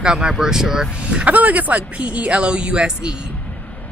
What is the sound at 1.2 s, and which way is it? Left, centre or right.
Speech, right.